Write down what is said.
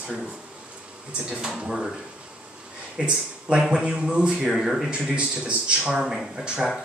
Through. It's a different word. It's like when you move here, you're introduced to this charming, attractive.